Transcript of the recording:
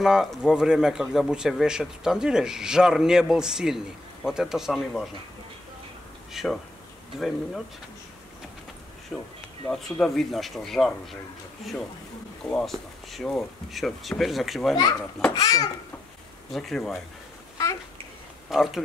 Во время, когда будете вешать в тандыре, жар не был сильный. Вот это самое важное. Все, 2 минуты. Все. Отсюда видно, что жар уже идет. Все, классно. Все, все. Теперь закрываем обратно. Все. Закрываем. Артур.